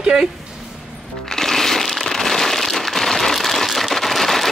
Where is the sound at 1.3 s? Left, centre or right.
Centre.